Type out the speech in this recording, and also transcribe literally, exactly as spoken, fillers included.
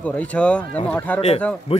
रहेछ, जम्मा अठारवटा छ।